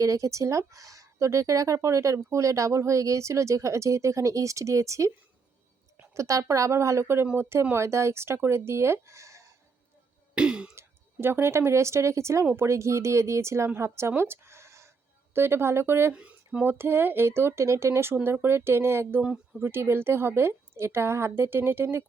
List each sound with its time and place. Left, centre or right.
0.0 s speech: right
6.1 s speech: right
10.3 s throat clearing: centre
10.8 s speech: right
16.1 s speech: centre
16.6 s speech: right